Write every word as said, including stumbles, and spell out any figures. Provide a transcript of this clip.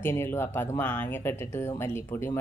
ഉള്ളൂ. അപ്പോൾ അത് മാങ്ങയൊക്കെ ഇട്ടിട്ട് മല്ലിപ്പൊടിയും.